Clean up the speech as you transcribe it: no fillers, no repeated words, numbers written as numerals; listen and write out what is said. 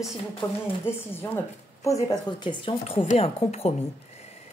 Si vous preniez une décision, ne posez pas trop de questions, trouvez un compromis.